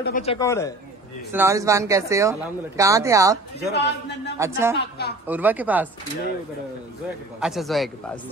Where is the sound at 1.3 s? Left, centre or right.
Centre.